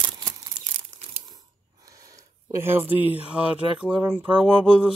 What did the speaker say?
We have the Jack-O-Lantern Power Wobbly.